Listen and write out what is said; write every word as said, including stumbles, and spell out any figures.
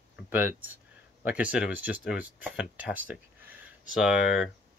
But like I said, it was just, it was fantastic. So.